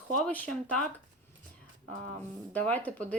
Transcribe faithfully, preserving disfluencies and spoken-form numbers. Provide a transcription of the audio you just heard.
Сховищем, так. Давайте подивимося.